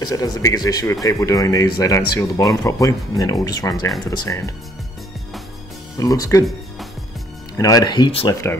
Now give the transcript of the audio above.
So that's the biggest issue with people doing these, they don't seal the bottom properly, and then it all just runs out into the sand. But it looks good. And I had heaps left over.